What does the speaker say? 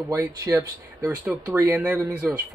White chips. There were still 3 in there. That means there was